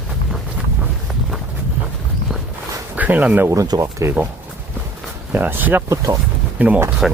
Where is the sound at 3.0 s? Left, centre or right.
Centre.